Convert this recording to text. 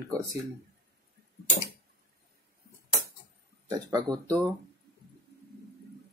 Kok sini. Tak cepat kotor.